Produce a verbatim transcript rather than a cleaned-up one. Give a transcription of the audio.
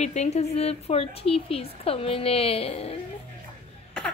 Everything because the poor Teefy's coming in.